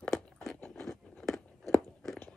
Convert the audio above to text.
(no speech)